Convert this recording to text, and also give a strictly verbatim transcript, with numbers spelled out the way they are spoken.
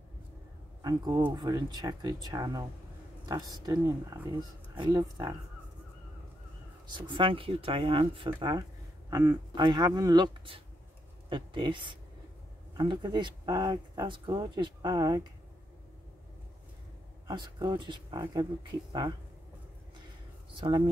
And go over and check her channel. That's stunning, that is. I love that. So thank you, Diane, for that. And I haven't looked at this. And look at this bag. That's a gorgeous bag. That's a gorgeous bag. I will keep that. So let me